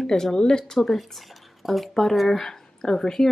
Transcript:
There's a little bit of butter over here.